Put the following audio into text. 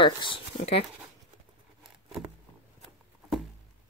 Works, okay?